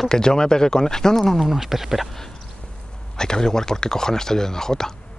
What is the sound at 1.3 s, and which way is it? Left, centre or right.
Speech, centre.